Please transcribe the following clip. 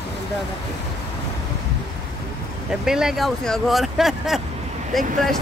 Andando aqui. É bem legalzinho agora. Tem que prestar.